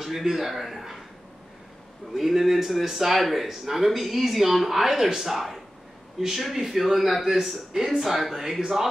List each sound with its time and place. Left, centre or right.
0.0 s speech: centre
2.1 s speech: centre